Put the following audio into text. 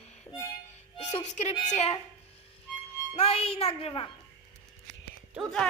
Subskrypcję. No i nagrywamy. Tutaj.